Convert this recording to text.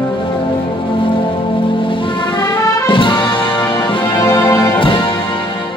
(no speech)